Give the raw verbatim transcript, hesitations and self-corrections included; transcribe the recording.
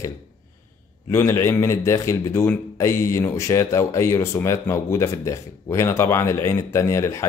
لون العين من الداخل بدون أي نقوشات أو أي رسومات موجودة في الداخل. وهنا طبعا العين التانية للحي.